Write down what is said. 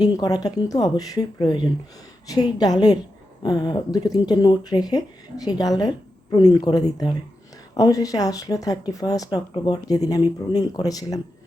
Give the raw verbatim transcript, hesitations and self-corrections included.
করাটা কিন্তু অবশ্যই প্রয়োজন। সেই ডালের দুটো তিনটে নোট রেখে সেই ডালের প্রুনিং করে দিতে হবে। অবশেষে আসলো thirty first October, যেদিন আমি প্রুনিং করেছিলাম।